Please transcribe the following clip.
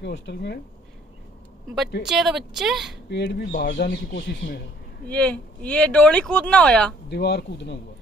Hostel में बच्चे तो बच्चे, पेड़ भी बाहर जाने की कोशिश में है। ये डोली कूदना होया, दीवार कूदना हुआ।